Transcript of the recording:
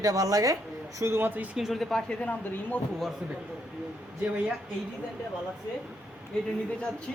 এটা ভালো লাগে শুধুমাত্র স্ক্রিনশট দিয়ে পাঠিয়ে দেন আমাদের ইমো হোয়াটসঅ্যাপে যে ভাইয়া এই ডিজাইনটা ভালো লাগছে, এটা নিতে চাচ্ছি।